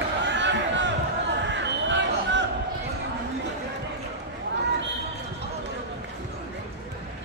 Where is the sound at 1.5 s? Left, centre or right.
Right.